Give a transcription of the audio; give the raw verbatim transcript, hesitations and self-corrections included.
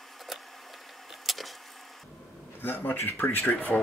That much is pretty straightforward.